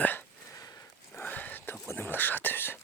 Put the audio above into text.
То будемо лишати все.